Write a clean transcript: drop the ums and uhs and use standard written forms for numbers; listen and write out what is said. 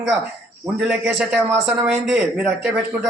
ఉండి లెక్కేసే టైం ఆసనమైంది. మీరు అట్టే పెట్టుకుంటారు.